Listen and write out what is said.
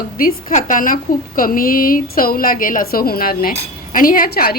अगदीच खाताना खूप कमी चव लागेल असं होणार नाही. आणि ह्या चारी